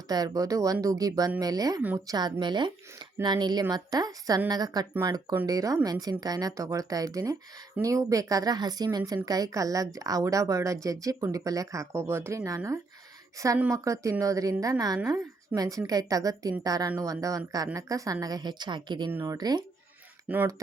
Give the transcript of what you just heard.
ಇರ್ಬೋದು. ಒಂದು ಉಗಿ ಬಂದಮೇಲೆ ಮುಚ್ಚಾದಮೇಲೆ ನಾನಿಲ್ಲಿ ಮತ್ತೆ ಸಣ್ಣಗೆ ಕಟ್ ಮಾಡ್ಕೊಂಡಿರೋ ಮೆಣಸಿನ್ಕಾಯಿನ ತೊಗೊಳ್ತಾ ಇದ್ದೀನಿ. ನೀವು ಬೇಕಾದ್ರೆ ಹಸಿ ಮೆಣಸಿನ್ಕಾಯಿ ಕಲ್ಲಾಗ ಔಡ ಬೌಡ ಜಜ್ಜಿ ಪುಂಡಿ ಪಲ್ಯಕ್ಕೆ ಹಾಕೋಬೋದು ರೀ. ನಾನು ಸಣ್ಣ ಮಕ್ಕಳು ತಿನ್ನೋದ್ರಿಂದ ನಾನು ಮೆಣಸಿನ್ಕಾಯಿ ತೆಗೆದು ತಿಂತಾರ ಅನ್ನೋ ಒಂದೇ ಒಂದು ಕಾರಣಕ್ಕೆ ಸಣ್ಣಗೆ ಹೆಚ್ಚು ಹಾಕಿದ್ದೀನಿ ನೋಡಿರಿ. ನೋಡ್ತಾ.